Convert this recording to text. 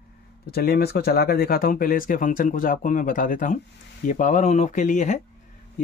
तो चलिए मैं इसको चला कर दिखाता हूँ। पहले इसके फंक्शन कुछ आपको मैं बता देता हूँ। ये power on off के लिए है।